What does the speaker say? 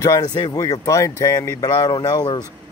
Trying to see if we can find Tammy, but I don't know. There's